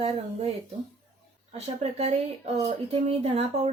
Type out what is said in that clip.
रंग येतो. अशा प्रकारे इथे मी धणा पावडर.